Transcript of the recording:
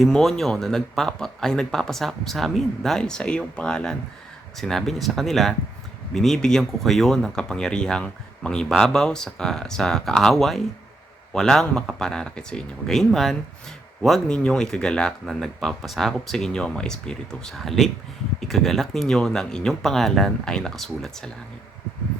Demonyo na ay nagpapasakop sa amin dahil sa iyong pangalan. Sinabi niya sa kanila, binibigyan ko kayo ng kapangyarihang mangibabaw sa kaaway, walang makapananakit sa inyo. Gayunman, huwag ninyong ikagalak na nagpapasakop sa inyo ang mga espiritu. Sa halip, ikagalak ninyo na ang inyong pangalan ay nakasulat sa langit.